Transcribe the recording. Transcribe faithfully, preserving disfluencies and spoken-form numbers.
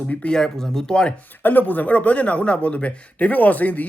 ပြီးပေးရတဲ့ပုံစံမျိုးသွားတယ်အဲ့လိုပုံစံအဲ့တော့ပြောချင်တာခုနပြောလို့ပဲ David Ornstein ဒီ။